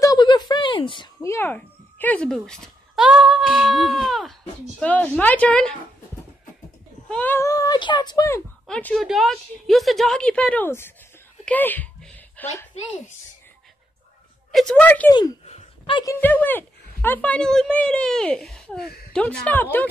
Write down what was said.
Thought we were friends. We are. Here's a boost. Ah! Well, it's my turn. Ah, I can't swim. Aren't you a dog? Use the doggy pedals. Okay. Like this. It's working. I can do it. I finally made it. Don't stop. Don't.